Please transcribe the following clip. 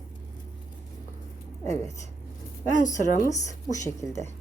Evet. Ön sıramız bu şekilde.